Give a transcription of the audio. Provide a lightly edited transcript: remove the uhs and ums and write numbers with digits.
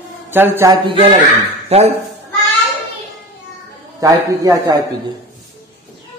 चल चाय पी के लड़की, चल चाय पी के आ, चाय पी के।